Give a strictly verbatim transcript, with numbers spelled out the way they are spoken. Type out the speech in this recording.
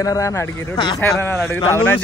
అని అడిగిర్రు, డిజైనర్ అని అడిగితే అవునని.